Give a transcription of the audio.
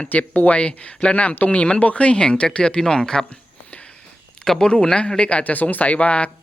เจ็บป่วย และน้ำตรงนี้มันบ่เคยแห้งจักเทื่อพี่น้องครับ ก็บ่รู้นะ เล็กอาจจะสงสัยว่า